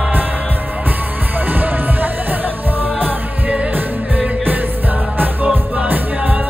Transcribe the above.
Gente que está acompañada.